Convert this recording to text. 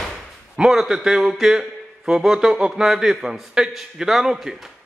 Morote te uke for boto ok knife defense. H. Gedan uke.